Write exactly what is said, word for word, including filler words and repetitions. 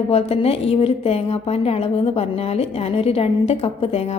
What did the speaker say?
അതുപോലെ തന്നെ ഈ ഒരു തേങ്ങാപ്പാലിന്റെ അളവ് എന്ന് പറഞ്ഞാൽ ഞാനൊരു രണ്ട് കപ്പ് തേങ്ങാ.